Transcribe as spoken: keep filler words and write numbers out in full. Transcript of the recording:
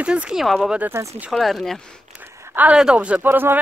Tęskniła, bo będę tęsknić cholernie. Ale dobrze, porozmawiamy.